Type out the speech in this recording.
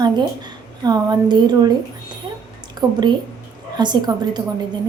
ಹಾಗೆ ಒಂದು ಈರುಳ್ಳಿ ಮತ್ತು ಕೊಬ್ಬರಿ, ಹಸಿ ಕೊಬ್ಬರಿ ತೊಗೊಂಡಿದ್ದೀನಿ.